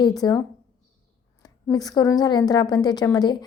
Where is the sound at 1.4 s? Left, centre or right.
Centre.